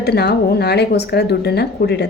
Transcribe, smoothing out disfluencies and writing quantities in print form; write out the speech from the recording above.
ನಾವು ನಾಳೆಗೋಸ್ಕರ ದುಡ್ಡನ್ನು ಕೂಡಿಡೋದು.